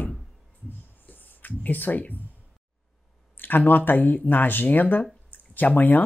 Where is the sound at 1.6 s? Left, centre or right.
Left.